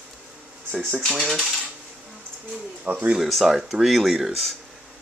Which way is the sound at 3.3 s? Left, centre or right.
Centre.